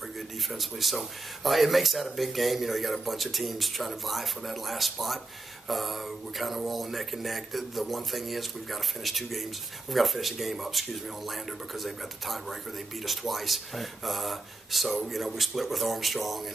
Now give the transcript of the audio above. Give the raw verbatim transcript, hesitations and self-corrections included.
Very good defensively. So uh, it makes that a big game. You know, you got a bunch of teams trying to vie for that last spot. Uh, we're kind of all neck and neck. The, the one thing is we've got to finish two games. We've got to finish the game up, excuse me, on Lander because they've got the tiebreaker. They beat us twice. Right. Uh, so, you know, we split with Armstrong. And